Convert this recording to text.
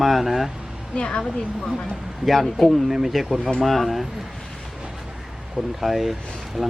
ม่านะ เนี่ยเอาไปทิ้งหัวมัน ย่างกุ้งเนี่ยไม่ใช่คนพม่านะ คนไทยกำลัง